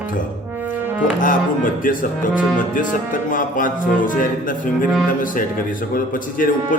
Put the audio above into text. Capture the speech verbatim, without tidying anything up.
The. તો આ આપણું મધ્ય સપ્તક છે. મધ્ય સપ્તકમાં આ પાંચ સ્વરો છે. આ રીતના ફિંગરિંગ તમે સેટ કરી શકો છો. પછી જ્યારે ઉપર.